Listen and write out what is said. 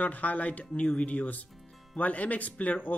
Not highlight new videos. While MXPlayer